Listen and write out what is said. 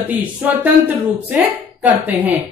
स्वतंत्र रूप से करते हैं।